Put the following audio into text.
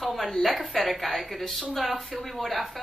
Gewoon maar lekker verder kijken. Dus zonder daar nog veel meer woorden aan vuil.